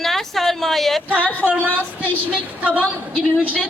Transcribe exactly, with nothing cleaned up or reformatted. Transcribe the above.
Sermaye, performans, teşvik, taban gibi ücret.